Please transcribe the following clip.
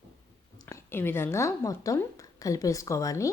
ఈ విధంగా మొత్తం కలిపేసుకోవాలి.